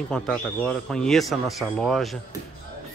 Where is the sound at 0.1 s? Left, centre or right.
Centre.